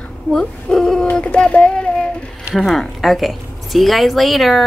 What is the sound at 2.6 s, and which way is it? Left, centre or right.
A woman's voice, centre.